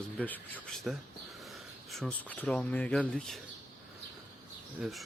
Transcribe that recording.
5.30 işte. Şu an scooter almaya geldik. Şu